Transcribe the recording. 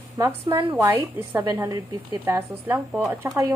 Maxman White is 750 pesos lang po. At saka yung